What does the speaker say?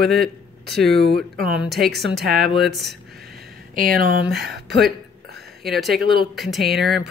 With it to take some tablets and put, you know, take a little container and